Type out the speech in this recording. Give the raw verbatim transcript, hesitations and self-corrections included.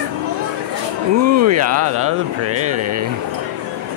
Ooh, yeah, that was pretty.